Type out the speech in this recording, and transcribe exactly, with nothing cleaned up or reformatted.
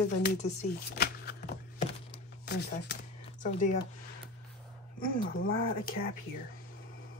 I need to see. Okay, so dear, mm, a lot of cap here.